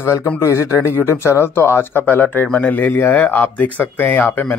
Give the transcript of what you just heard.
Welcome to easy trading YouTube channel. तो आज का पहला ट्रेड मैंने ले लिया है, आप देख सकते हैं यहाँ पे मैंने।